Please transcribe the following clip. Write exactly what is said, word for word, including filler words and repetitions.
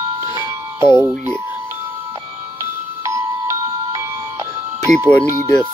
Oh, yeah. People need to.